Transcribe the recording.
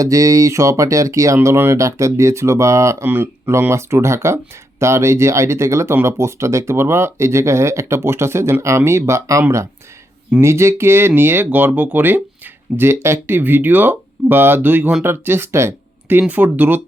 যেই সহপাঠী আর কি আন্দোলনের ডাক্তার দিয়েছিল বা long March two Dhaka, তার এই যে আইডিতে গেলে তোমরা পোস্টটা দেখতে পারবা। এই জায়গায় একটা পোস্ট আছে যে আমি বা আমরা নিজেকে নিয়ে গর্ব করি যে একটি ভিডিও বা 2 ঘন্টার চেষ্টায় 3 ফুট দূরত্ব।